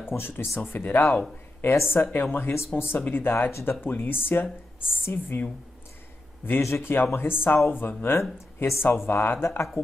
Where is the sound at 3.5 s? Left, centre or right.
Left.